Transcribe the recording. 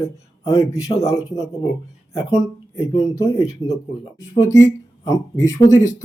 আমি বিশদ আলোচনা করব। এখন এই পর্যন্ত এই সুন্দর করলাম। বৃহস্পতির।